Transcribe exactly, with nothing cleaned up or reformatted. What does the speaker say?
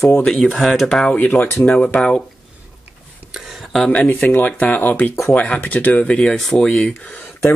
That you've heard about, you'd like to know about, um, anything like that, I'll be quite happy to do a video for you. There